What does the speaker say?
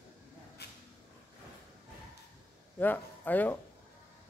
Ya, ayo.